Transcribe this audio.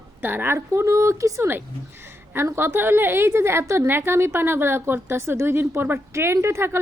তার আর কোনো কিছু নাই। এখন কথা হলো এই যে এত ন্যাকামি পানাগুলা করতেছো, 2 দিন পর পর ট্রেন্ডে থাকার।